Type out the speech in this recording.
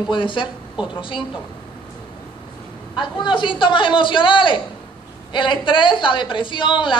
Puede ser otro síntoma. Algunos síntomas emocionales: el estrés, la depresión, la